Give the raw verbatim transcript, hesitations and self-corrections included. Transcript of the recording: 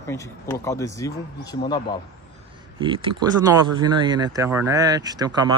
Pra gente colocar o adesivo, a gente manda a bala. E tem coisa nova vindo aí, né? Tem a Hornet, tem o Camaro.